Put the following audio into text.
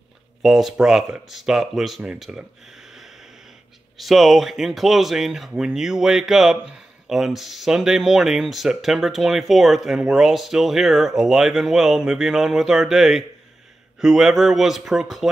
False prophet. Stop listening to them. So, in closing, when you wake up on Sunday morning, September 24th, and we're all still here, alive and well, moving on with our day, whoever was proclaimed